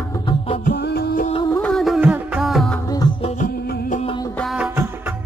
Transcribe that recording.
اباڻا مارو نٿا وسرن منهنجا.